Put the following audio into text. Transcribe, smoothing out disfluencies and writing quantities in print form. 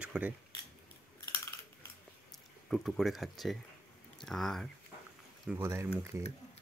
করে টুকটুক করে খাচ্ছে। আর ভোদাইয়ের মুখে।